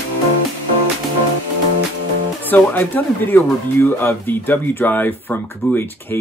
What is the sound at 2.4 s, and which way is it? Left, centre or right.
Speech, left.